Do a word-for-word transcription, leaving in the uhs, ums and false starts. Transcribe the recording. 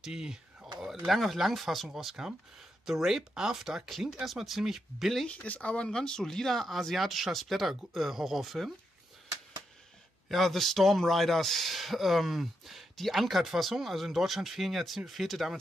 Die lange Langfassung rauskam. The Rape After klingt erstmal ziemlich billig, ist aber ein ganz solider asiatischer Splatter-Horrorfilm. Ja, The Storm Riders, ähm, die Uncut-Fassung, also in Deutschland fehlen ja, fehlte damals.